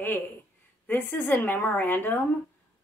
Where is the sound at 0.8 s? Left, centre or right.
Left.